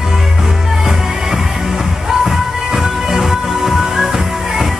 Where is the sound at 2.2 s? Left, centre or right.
Centre.